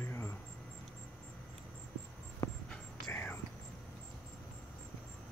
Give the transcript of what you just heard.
Go. Damn.